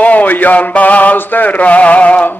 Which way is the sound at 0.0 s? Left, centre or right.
Left.